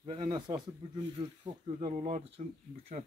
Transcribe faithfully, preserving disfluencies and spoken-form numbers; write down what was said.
Və ən əsası bu gün çox gözəl olardı ki, bu kənd.